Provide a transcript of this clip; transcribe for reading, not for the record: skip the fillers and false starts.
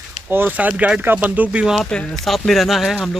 और शायद गाइड का बंदूक भी वहाँ पे साथ में रहना है हम लोग।